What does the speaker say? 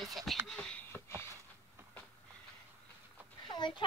It.